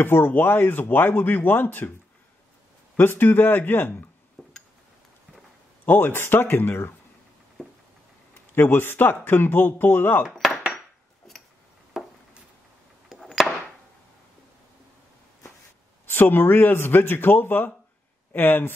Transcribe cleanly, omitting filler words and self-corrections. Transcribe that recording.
If we're wise, why would we want to? Let's do that again. Oh, it's stuck in there. It was stuck, couldn't pull it out. So Maria Svidzikova and